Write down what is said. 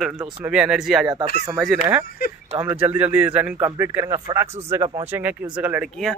उसमें भी एनर्जी आ जाता है, आप तो समझ ही रहे हैं। तो हम लोग जल्दी जल्दी रनिंग कंप्लीट करेंगे, फटाक से उस जगह पहुंचेंगे कि उस जगह लड़कियां।